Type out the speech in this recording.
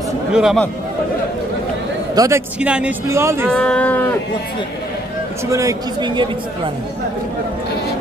Yuraman. Doda, kichkinani nechi pulga oldingiz? 3 200 000ga bitibdi mana.